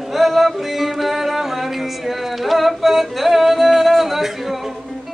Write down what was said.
De la primera María, la patria de la nación.